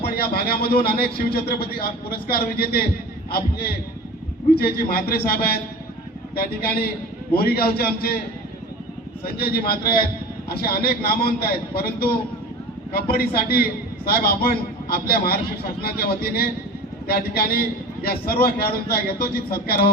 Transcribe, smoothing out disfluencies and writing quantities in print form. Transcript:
आपण या भागामधून अनेक शिवछत्रपती पुरस्कार विजेते आपले विजयजी म्हात्रे साहेब आहेत, त्या ठिकाणी बोरीगावचे आमचे संजयजी म्हात्रे आहेत, असे अनेक नामवंत आहेत. परंतु कबड्डीसाठी साहेब आपण आपल्या महाराष्ट्र शासनाच्या वतीने त्या ठिकाणी या सर्व खेळाडूंचा यथोचित सत्कार व्हावा.